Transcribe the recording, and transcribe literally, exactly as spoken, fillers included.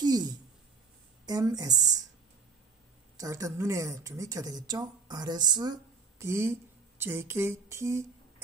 T, M, S. 자, 일단 눈에 좀 익혀야 되겠죠? R, S, D, J, K, T,